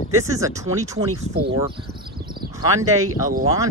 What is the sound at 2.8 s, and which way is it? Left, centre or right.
Speech, right.